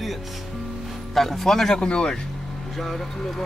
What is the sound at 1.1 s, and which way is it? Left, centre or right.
Speech, centre.